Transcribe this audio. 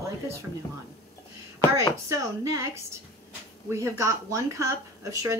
Like this from now on. All right, so next we have got 1 cup of shredded.